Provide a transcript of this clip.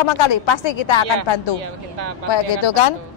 Pertama kali pasti kita akan bantu. Iya, kita pasti Kayak gitu kan. Bantu.